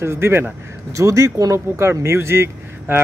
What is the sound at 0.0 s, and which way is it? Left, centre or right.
Speech, right.